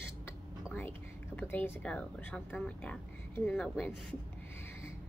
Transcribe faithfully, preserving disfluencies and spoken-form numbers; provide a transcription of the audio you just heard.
Like a couple days ago or something like that. I don't know when.